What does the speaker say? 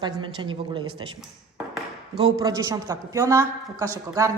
Zmęczeni w ogóle jesteśmy. GoPro 10 kupiona, Łukaszek ogarnia.